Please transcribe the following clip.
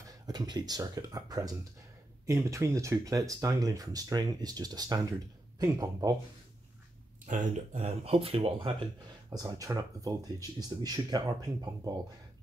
a complete circuit at present. In between the two plates, dangling from string, is just a standard ping pong ball. And hopefully what will happen as I turn up the voltage is that we should get our ping pong ball.